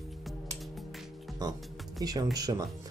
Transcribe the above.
O, i się trzyma.